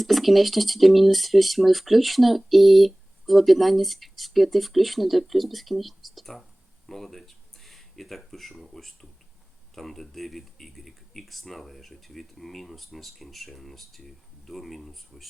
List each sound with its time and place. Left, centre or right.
0.0 s speech: centre